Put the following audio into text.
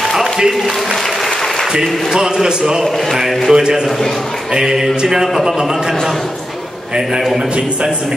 好，停，停。通常这个时候，来各位家长，哎，尽量让爸爸妈妈看到，哎，来，我们停30秒。